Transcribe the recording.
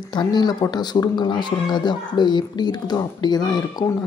தண்ணியில் போட்டால் சுருங்கலாம் சுருங்காது, அப்படியே எப்படி இருக்குதோ அப்படியே தான் இருக்கும்.